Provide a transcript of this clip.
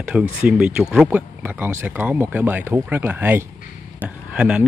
Thường xuyên bị chuột rút á, bà con sẽ có một cái bài thuốc rất là hay. Hình ảnh.